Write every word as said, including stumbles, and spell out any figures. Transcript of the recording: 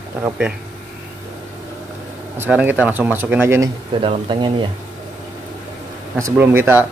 Cakep ya. Nah, sekarang kita langsung masukin aja nih ke dalam tanknya nih ya. Nah, sebelum kita